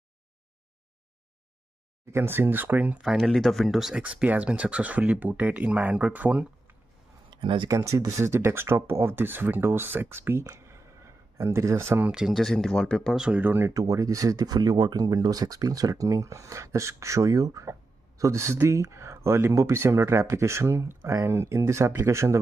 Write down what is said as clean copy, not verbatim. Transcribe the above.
You can see in the screen, finally the Windows XP has been successfully booted in my Android phone. And as you can see, this is the desktop of this Windows XP, and there is some changes in the wallpaper, so you don't need to worry. This is the fully working Windows XP. So let me just show you. So this is the Limbo PC Emulator application, and in this application the